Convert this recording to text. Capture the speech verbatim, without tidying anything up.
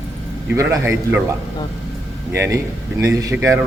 ഇവരുടെ ഹൈറ്റിലുള്ള, ഞാൻ ഈ ഭിന്നശേഷിക്കാരുള്ള.